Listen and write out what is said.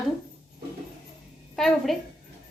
तू काय बापडे?